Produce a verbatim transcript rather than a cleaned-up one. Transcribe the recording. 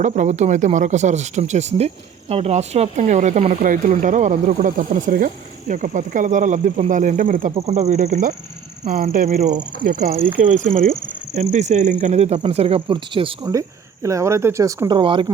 ప్రభుత్వం అయితే మరొకసారి స్పష్టం చేసింది. కాబట్టి రాష్ట్ర వ్యాప్తంగా ఎవరైతే మనకు రైతులు ఉంటారో వారందరూ కూడా తప్పనిసరిగా ఈ యొక్క పథకాల ద్వారా లబ్ధి పొందాలి అంటే మీరు తప్పకుండా వీడియో కింద అంటే మీరు ఈ యొక్క ఈకేవైసీ మరియు ఎన్పిసిఐ లింక్ అనేది తప్పనిసరిగా పూర్తి చేసుకోండి. ఇలా ఎవరైతే చేసుకుంటారో వారికి.